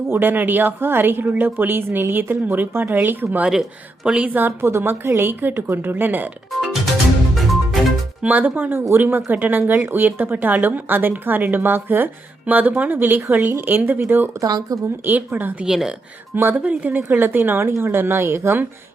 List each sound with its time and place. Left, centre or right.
0.1 s speech: right
3.4 s speech: centre
4.3 s speech: right
7.3 s music: centre
8.2 s speech: right
14.4 s speech: right
15.0 s speech: right
15.6 s speech: centre
16.3 s speech: right